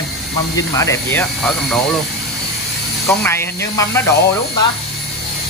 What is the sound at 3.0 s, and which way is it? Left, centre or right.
Speech, centre.